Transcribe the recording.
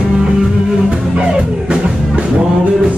Wanted.